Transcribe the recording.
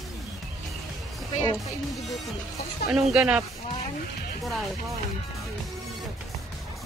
Oh. Anong ganap? One, 1, 2,